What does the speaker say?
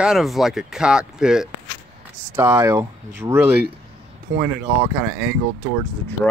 Kind of like a cockpit style. It's really pointed, all kind of angled towards the